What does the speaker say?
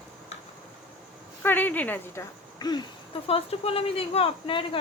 Current এনার্জিটা। তো first of all আমি দেখবো আপনার।